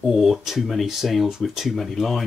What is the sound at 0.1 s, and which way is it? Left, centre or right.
Speech, centre.